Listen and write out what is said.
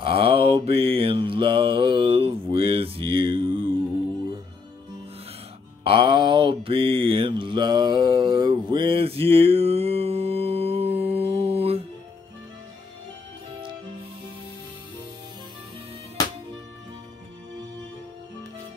I'll be in love with you. I'll be in love with you.